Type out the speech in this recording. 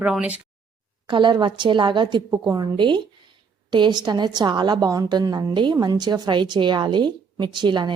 Brownish colour వచ్చేలాగా తిప్పుకోండి. Taste అనేది చాలా బాగుంటుందండి. మంచిగా ఫ్రై చేయాలి మిర్చీలు అనేది.